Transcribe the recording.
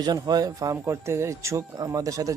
প্রয়োজন হয়, ফার্ম করতে ইচ্ছুক, আমাদের সাথে।